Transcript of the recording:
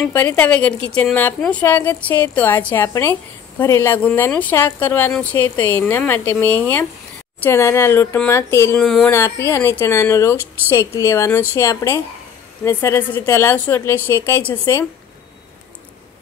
પરિતા vegan કિચનમાં આપનું સ્વાગત છે. તો આજે આપણે ભરેલા ગુંદાનું શાક કરવાનું છે. તો એના માટે મેં અહીંયા ચણાના લોટમાં તેલનું મોણ આપી અને ચણાનો લોટ શેકી લેવાનો છે આપણે, અને સરસ રીતે હલાવશું એટલે શેકાઈ જશે.